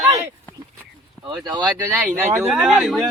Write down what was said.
હવે જવા દો લે, એના જેવું કોણ એવું.